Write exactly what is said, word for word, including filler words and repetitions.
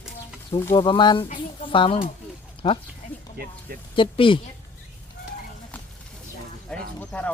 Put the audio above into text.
สูงกว่าประมาณฝ่ามือฮะ เจ็ดเจ็ด เจ็ดปี อันนี้สมมติถ้าเรา